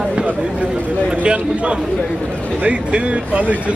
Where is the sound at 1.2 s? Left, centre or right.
Right.